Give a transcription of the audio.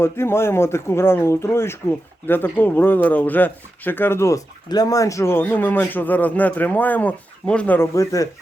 От, і маємо таку гранулу троєчку для такого бройлера вже шикардос. Для меншого, ну ми меншого зараз не тримаємо, можна робити.